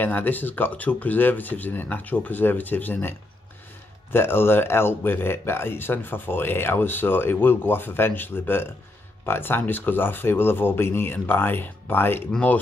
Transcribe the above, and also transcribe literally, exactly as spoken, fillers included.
Now this has got two preservatives in it, natural preservatives in it, that'll uh, help with it, but it's only for forty-eight hours, so it will go off eventually, but by the time this goes off, it will have all been eaten by, by most.